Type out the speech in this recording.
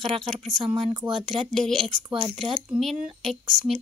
Akar-akar persamaan kuadrat dari x kuadrat min x min.